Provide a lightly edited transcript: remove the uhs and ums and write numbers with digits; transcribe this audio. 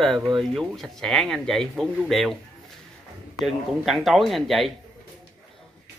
Vừa vú sạch sẽ nha anh chị, bốn vú đều, chân cũng cẳng cối nha anh chị.